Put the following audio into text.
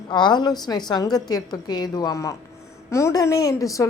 ஆலோசனை சங்க தீர்ப்புக்கு ஏதுவாமா. மூடனே என்று.